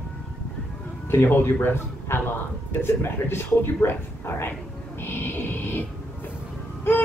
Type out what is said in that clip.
Can you hold your breath? How long? Doesn't matter. Just hold your breath. All right.